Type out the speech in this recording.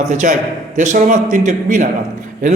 চাই। 3রা মার্চ 3:20 নাগাদ।